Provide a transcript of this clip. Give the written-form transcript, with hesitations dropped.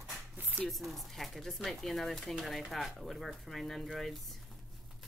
Let's see what's in this package. This might be another thing that I thought would work for my Nendoroids.